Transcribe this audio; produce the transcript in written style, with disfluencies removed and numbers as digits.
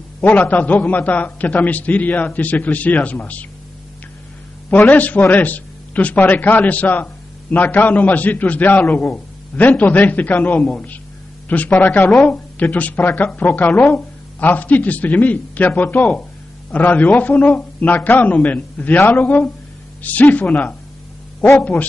Όλα τα δόγματα και τα μυστήρια της Εκκλησίας μας. Πολλές φορές τους παρεκάλεσα να κάνω μαζί τους διάλογο, δεν το δέχθηκαν όμως. Τους παρακαλώ και τους προκαλώ αυτή τη στιγμή και από το ραδιόφωνο να κάνουμε διάλογο σύμφωνα όπως